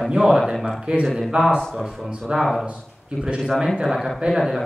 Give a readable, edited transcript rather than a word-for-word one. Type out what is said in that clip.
Spagnola del Marchese del Vasto, Alfonso d'Avalos, più precisamente alla Cappella della